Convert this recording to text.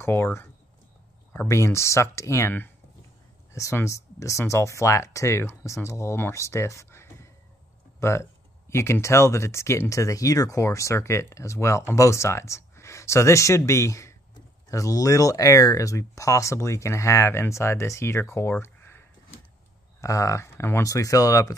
core are being sucked in. This one's all flat too. This one's a little more stiff. But you can tell that it's getting to the heater core circuit as well on both sides. So this should be as little air as we possibly can have inside this heater core. And once we fill it up with